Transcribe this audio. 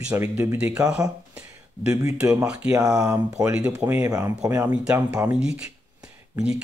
Avec deux buts d'écart. Deux buts marqués les deux premiers en première mi-temps par Milik. Milik.